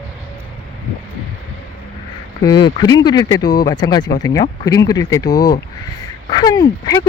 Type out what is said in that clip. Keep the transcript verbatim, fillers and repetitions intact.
그 그림 그릴 때도 마찬가지거든요. 그림 그릴 때도 큰 획을